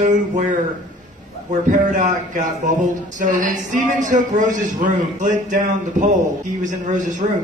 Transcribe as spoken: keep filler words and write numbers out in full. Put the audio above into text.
Where where Peridot got bubbled. So when Steven took Rose's room, slid down the pole, he was in Rose's room.